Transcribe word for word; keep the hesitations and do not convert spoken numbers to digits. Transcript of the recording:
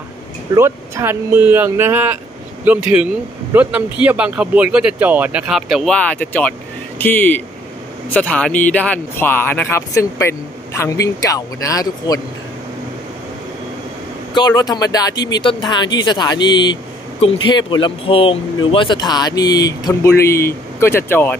รถชานเมืองนะฮะรวมถึงรถนำเที่ยวบางขบวนก็จะจอดนะครับแต่ว่าจะจอดที่ สถานีด้านขวานะครับซึ่งเป็นทางวิ่งเก่านะทุกคน ก็รถธรรมดาที่มีต้นทางที่สถานีกรุงเทพหัวลำโพงหรือว่าสถานีธนบุรีก็จะจอด